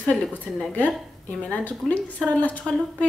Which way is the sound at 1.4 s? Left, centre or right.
Left.